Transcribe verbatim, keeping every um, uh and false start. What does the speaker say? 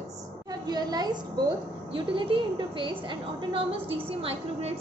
We have realized both utility interface and autonomous D C microgrid.